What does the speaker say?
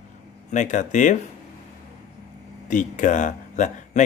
Negatif 3. Lah,